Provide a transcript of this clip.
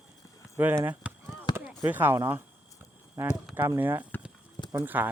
ด้วยอะไรนะ ด้วยเข่าเนาะ นะกล้ามเนื้อ ต้นขา